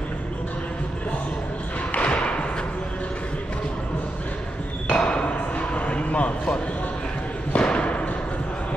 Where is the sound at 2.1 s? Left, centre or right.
Left.